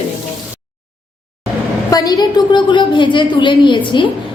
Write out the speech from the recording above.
পনিরের টুকরোগুলো ভেজে তুলে নিয়েছি।